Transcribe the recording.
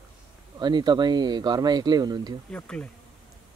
अनि तपाईँ घरमा एक्लै हुनुहुन्थ्यो? एक्लै।